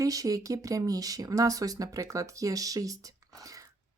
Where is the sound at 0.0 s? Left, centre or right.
Right.